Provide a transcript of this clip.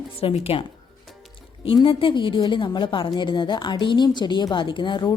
ശ്രമിക്കണം. ഇന്നത്തെ വീഡിയോയിൽ നമ്മൾ പറഞ്ഞിരുന്നത് അഡീനിയം ചെടിയെ ബാധിക്കുന്ന റൂട്ട്